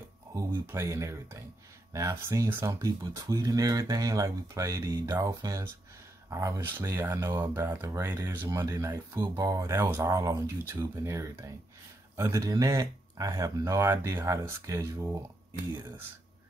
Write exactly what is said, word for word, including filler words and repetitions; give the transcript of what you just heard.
Who we play and everything. Now, I've seen some people tweeting everything, like we play the Dolphins. Obviously, I know about the Raiders, Monday Night Football. That was all on YouTube and everything. Other than that, I have no idea how the schedule is.